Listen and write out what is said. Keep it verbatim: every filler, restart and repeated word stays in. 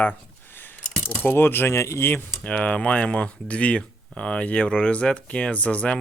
Охолодження і е, маємо дві е, євророзетки заземлення.